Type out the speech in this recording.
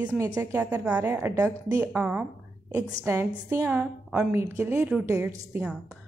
Major क्या करवा रहा है? Adduct the arm, extends the arm और medially rotates the arm.